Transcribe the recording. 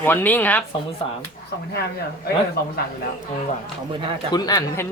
Warning ครับ 23,000 25,000ไม่ใช่เหรอเอ้ย23,000อยู่แล้ว 23,000 25,000จ้ะ คุณอ่านแทน